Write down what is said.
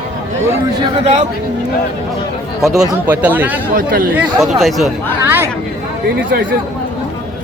গরু হিসেবে দাম। কত বলছেন? 45? 45। কত চাইছে উনি? ইনি চাইছে।